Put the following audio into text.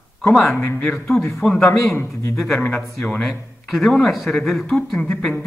Comanda in virtù di fondamenti di determinazione che devono essere del tutto indipendenti.